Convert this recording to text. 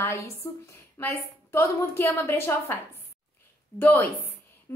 Isso, mas todo mundo que ama brechó faz. 2.